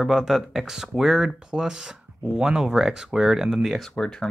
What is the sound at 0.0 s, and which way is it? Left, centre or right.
Speech, centre.